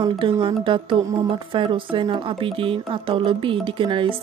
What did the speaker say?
Dengan Datuk Muhammad Fairuz Zainal Abidin atau lebih dikenali.